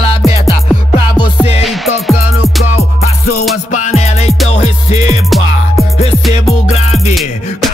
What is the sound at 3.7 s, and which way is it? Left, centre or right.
Music, left.